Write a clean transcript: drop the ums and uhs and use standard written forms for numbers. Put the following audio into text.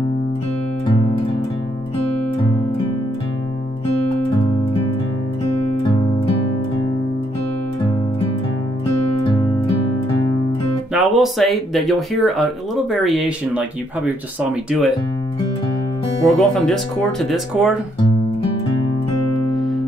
Now I will say that you'll hear a little variation, like you probably just saw me do it. We're going from this chord to this chord.